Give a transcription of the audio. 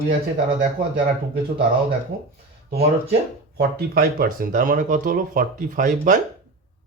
আছে তারা দেখো, আর যারা টুকেছো তারাও দেখো। তোমার হচ্ছে 45%, তার মানে কত হলো? 45 বাই।